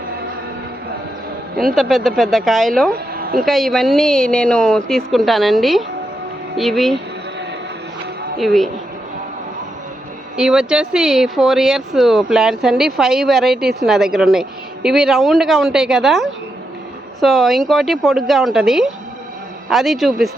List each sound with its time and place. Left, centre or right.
1.7 s speech: centre
3.2 s a sound: right
3.4 s speech: centre
8.4 s speech: centre
10.3 s speech: centre